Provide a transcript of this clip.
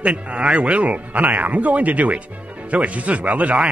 Then I will, and I am going to do it. So it's just as well that I